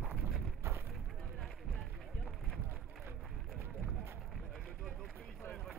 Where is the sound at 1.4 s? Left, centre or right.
Centre.